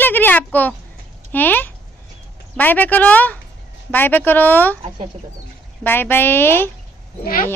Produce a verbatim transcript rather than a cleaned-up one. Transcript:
लग रही है आपको? हैं? बाय बाय करो, बाय बाय करो, अच्छा अच्छा करो, बाय बाय। नहीं।